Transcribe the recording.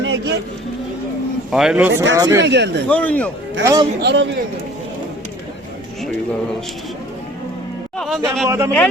Hayırlı olsun abi. Geldi. Sorun yok. Arabaya Şu şekilde arkadaşlar.